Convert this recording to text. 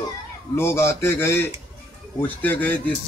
लोग आते गए, पूछते गए, जिस।